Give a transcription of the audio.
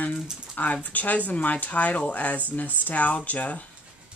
And I've chosen my title as Nostalgia.